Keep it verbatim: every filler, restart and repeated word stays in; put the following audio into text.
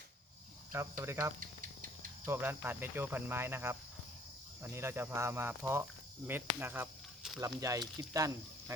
ครับ สวัสดีครับ พบร้านปาดเมโจพันไม้นะครับ วันนี้เราจะพามาเพาะเม็ดนะครับลำไยคิดตันนะ